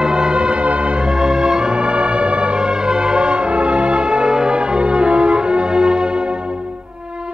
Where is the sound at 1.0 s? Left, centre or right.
Right.